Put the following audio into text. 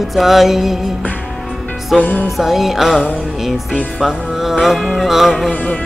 ใจ สงสัยอ้ายสิฟ้า